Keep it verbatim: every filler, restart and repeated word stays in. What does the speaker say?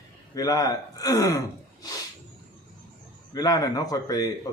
เวลา เวลานั้นเราค่อยไป